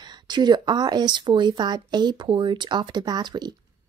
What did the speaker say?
to the RS485A port of the battery.